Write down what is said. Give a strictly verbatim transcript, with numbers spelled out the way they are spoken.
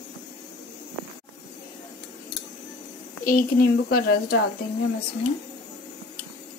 एक नींबू का रस डाल देंगे हम इसमें।